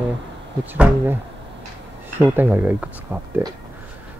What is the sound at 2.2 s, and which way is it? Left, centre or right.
Speech, centre.